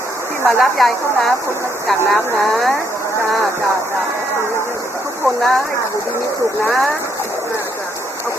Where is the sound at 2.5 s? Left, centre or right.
Centre.